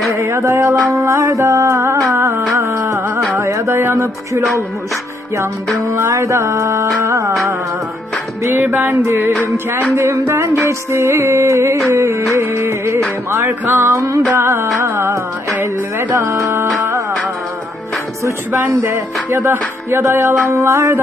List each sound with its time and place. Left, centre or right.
0.1 s music: right
3.7 s a sound: right
5.9 s music: right
8.7 s music: right
13.9 s music: right
14.3 s music: right
18.5 s music: right
20.5 s music: right